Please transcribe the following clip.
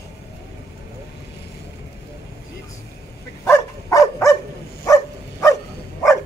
Sitz.